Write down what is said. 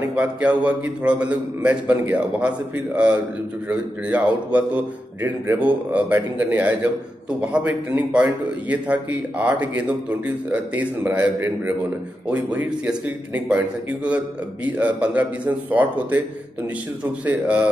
के बाद क्या हुआ कि थोड़ा मतलब मैच बन गया। वहां से फिर जब जडेजा आउट हुआ तो Dwayne bravo batting करने आए जब, तो वहां पे एक टर्निंग पॉइंट ये था कि 8 गेंदों में 23 रन बनाया ड्वेन ब्रेवो ने। वही सीएसके की टर्निंग पॉइंट था, क्योंकि अगर 15-20 रन शॉर्ट होते तो निश्चित रूप से